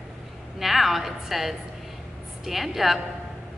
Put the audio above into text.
Now it says, stand up.